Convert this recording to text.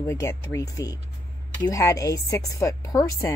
Would get 3 feet. If you had a 6-foot person,